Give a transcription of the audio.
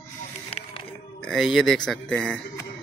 ये देख सकते हैं।